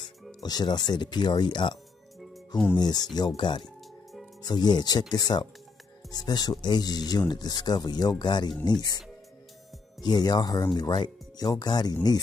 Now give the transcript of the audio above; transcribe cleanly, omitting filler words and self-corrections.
Or should I say the PRE op, whom is Yo Gotti. So yeah, check this out. Special Agents Unit discover Yo Gotti niece. Yeah, y'all heard me right. Yo Gotti niece.